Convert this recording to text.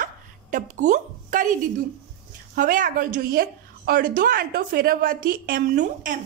ટપકું કરી દીધું. હવે આગળ જોઈએ, અડધો આંટો ફેરવવાથી એમનું એમ.